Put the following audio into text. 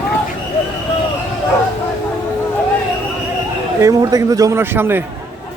এই মুহূর্তে কিন্তু যমুনার সামনে।